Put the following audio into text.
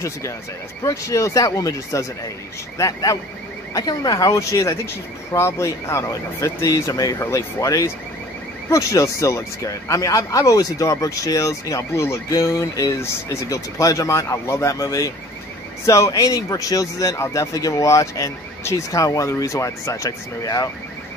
Just gonna say this. Brooke Shields, that woman just doesn't age. I can't remember how old she is. I think she's probably, I don't know, in her 50s or maybe her late 40s. Brooke Shields still looks good. I mean, I've always adored Brooke Shields. You know, Blue Lagoon is a guilty pleasure of mine. I love that movie. So anything Brooke Shields is in, I'll definitely give a watch. And she's kind of one of the reasons why I decided to check this movie out.